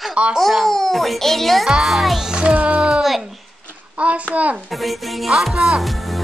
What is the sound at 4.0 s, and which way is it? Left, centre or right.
Speech, right.